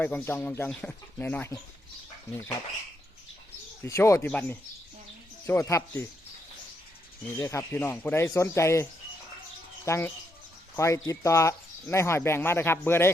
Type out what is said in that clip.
กองจองกองจอง หน่อยๆนี่ครับ สิโชว์ติบันนี่ โชว์ทับติ นี่เลยครับพี่น้องผู้ใดสนใจ จัง คอยติดต่อในหอยแบ่งมานะครับ เบอร์ใด